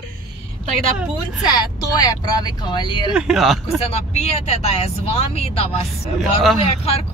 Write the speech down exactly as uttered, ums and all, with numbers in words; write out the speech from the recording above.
Tako da, punce, to je pravi kavalir. Ja. Ko se napijete, da je z vami, da vas varuje.